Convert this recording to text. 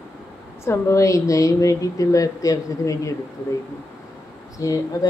സംഭവമായിരുന്നു. അതിന് വേണ്ടിയിട്ടുള്ള അത്യാവശ്യത്തിന് വേണ്ടി എടുത്തതായിരുന്നു. പക്ഷേ അത്.